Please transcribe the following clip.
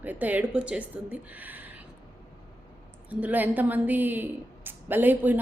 అయితే ఏడుపు వచ్చేస్తుంది. అందులో ఎంతమంది బలైపోయినా.